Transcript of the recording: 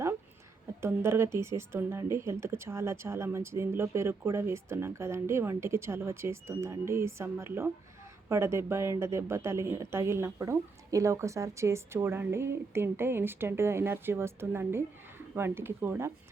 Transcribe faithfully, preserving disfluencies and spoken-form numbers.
తొందరగా తీసేస్తుందండి. హెల్త్కి చాలా చాలా మంచిది. ఇందులో పెరుగు కూడా వేస్తున్నాం కదండి, వంటికి చలువ చేస్తుందండి. ఈ సమ్మర్లో వడదెబ్బ, ఎండ దెబ్బ తగిలి తగిలినప్పుడు ఇలా ఒకసారి చేసి చూడండి. తింటే ఇన్స్టెంట్గా ఎనర్జీ వస్తుందండి వంటికి కూడా.